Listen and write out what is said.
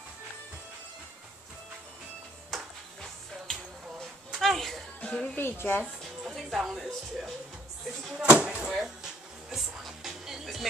Hi. Is it a dress? I think that one is too. If you put on my wear this one.